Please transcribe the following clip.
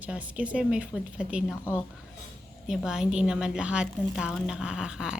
Diyos kasi may food pa din ako. 'Di ba? Hindi naman lahat ng tao nakakakain.